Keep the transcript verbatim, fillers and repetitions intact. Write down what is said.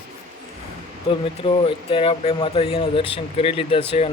તો મિત્રો, અત્યારે આપણે માતાજીના દર્શન કરી લીધા છે.